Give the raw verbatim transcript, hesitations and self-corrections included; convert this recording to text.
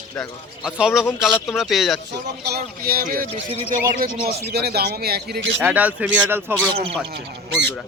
দেখো, আর সব রকম কালার তোমরা পেয়ে যাচ্ছ। সব রকম কালার পেয়ে যাবে, বেছে নিতে পারবে, কোনো অসুবিধা নেই। দাম আমি একই রেখেছি। Adult, semi adult সব রকম পাচ্ছে বন্ধুরা।